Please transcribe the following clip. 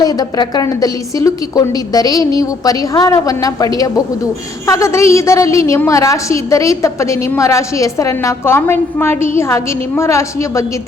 ಪ್ರಕರಣದಲ್ಲಿ ಸಿಲುಕಿಕೊಂಡಿದ್ದರೆ ನೀವು ಪರಿಹಾರವನ್ನು ಪಡೆಯಬಹುದು. ಹಾಗಾದರೆ ಇದರಲ್ಲಿ ನಿಮ್ಮ ರಾಶಿ ಇದ್ದರೆ ತಪ್ಪದೆ ನಿಮ್ಮ ರಾಶಿ ಹೆಸರನ್ನು ಕಾಮೆಂಟ್ ಮಾಡಿ. ಹಾಗೆ ನಿಮ್ಮ ರಾಶಿಯ ಬಗ್ಗೆ.